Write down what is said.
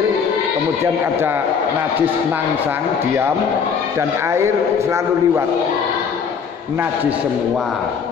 Kemudian ada najis nangsang diam dan air selalu liwat, najis semua.